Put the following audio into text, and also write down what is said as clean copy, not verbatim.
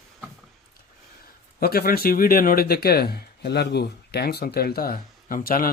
Okay friends, ಈ video ನೋಡಿದ್ದಕ್ಕೆ ಎಲ್ಲರಿಗೂ thanks ಅಂತ ಹೇಳ್ತಾ ನಮ್ಮ ಚಾನಲ್.